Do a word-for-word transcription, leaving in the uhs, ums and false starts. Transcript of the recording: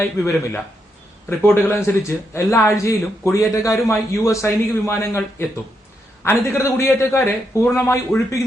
വിവരമില്ല. റിപ്പോർട്ടുകൾ അനുസരിച്ച് എല്ലാ ആഴ്ചയിലും കുടിയേറ്റക്കാരുമായി യു എസ് സൈനിക വിമാനങ്ങൾ എത്തും. അനധികൃത കുടിയേറ്റക്കാരെ പൂർണ്ണമായി ഒഴിപ്പിക്കുന്ന.